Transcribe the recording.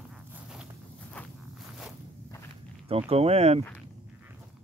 Don't go in.